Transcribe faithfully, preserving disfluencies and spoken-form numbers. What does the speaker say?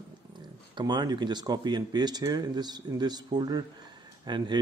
command. You can just copy and paste here in this in this folder, and here.